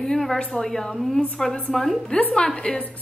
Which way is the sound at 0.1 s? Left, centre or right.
Centre.